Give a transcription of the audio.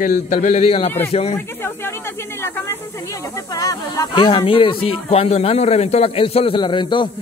Que tal vez le digan la presión. Porque si usted ahorita tiene la cámara encendida, yo estoy parada, pero la Hija, mire, si cuando Nano reventó, él solo se la reventó.